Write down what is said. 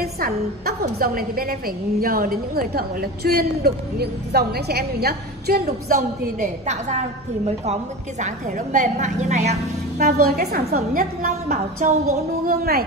Sản tác phẩm rồng này thì bên em phải nhờ đến những người thợ gọi là chuyên đục những rồng anh chị em mình nhá. Chuyên đục rồng thì để tạo ra thì mới có một cái dáng thể nó mềm mại như này ạ. Và với cái sản phẩm Nhất Long Bảo Châu gỗ nu hương này.